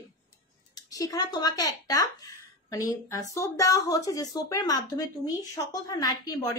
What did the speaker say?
সেখানে তোমাকে একটা মানে সোপ দেওয়া হচ্ছে, যে সোপের মাধ্যমে তুমি সকল ধরনের night cream, body.